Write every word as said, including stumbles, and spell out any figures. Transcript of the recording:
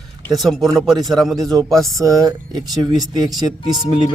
त्या संपूर्ण परिसरामध्ये जवळपास एकशे वीस ते एकशे तीस मिलीमीटर.